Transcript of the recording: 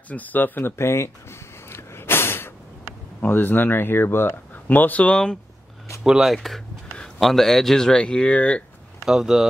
And stuff in the paint. Well, there's none right here, but most of them were like on the edges right here of the.